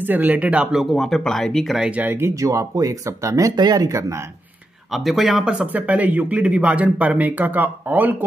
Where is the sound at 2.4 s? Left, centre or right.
Right.